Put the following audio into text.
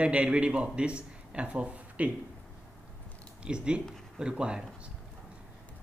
Derivative of this f of t is the required answer.